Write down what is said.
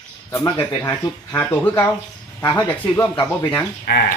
ก็มันก็เป็นหาชุดหาตัวคือเก่าถ้าเขาอยากซื้อร่วมกับบ่เป็นหยัง อ่า